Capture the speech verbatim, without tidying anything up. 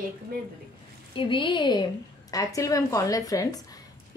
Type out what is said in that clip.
ఇది యాక్చువల్లీ మేము కొనలేదు ఫ్రెండ్స్.